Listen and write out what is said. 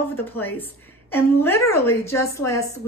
Over the place. And literally just last